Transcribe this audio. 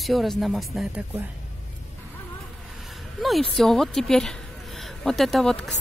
Все разномастное такое. Ну и все. Вот теперь вот это вот.